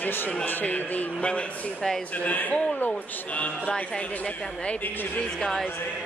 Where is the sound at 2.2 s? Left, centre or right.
Left.